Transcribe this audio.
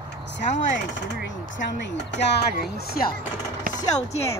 墙外行人，墙内佳人笑，笑见。